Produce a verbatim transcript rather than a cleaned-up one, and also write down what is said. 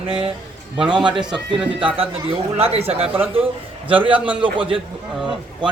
ભણવા માટે શક્તિ નથી, તાકાત નથી એવું ના કહી શકાય, પરંતુ જરૂરિયાતમંદ લોકો જે અ,